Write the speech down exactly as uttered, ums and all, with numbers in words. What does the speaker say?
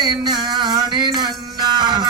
நானே நன்னா.